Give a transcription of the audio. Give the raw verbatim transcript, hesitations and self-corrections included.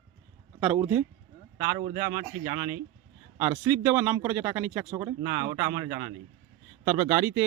তার ঊর্ধ্বে? তার ঊর্ধ্বে আমার ঠিক জানা নেই। আর স্লিপ দেওয়ার নাম করে যে টাকা নিচ্ছে একশো করে? না, ওটা আমার জানা নেই। তারপর গাড়িতে।